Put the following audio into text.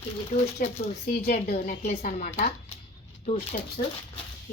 ఇది 2 step CZ necklace అనమాట. 2 steps.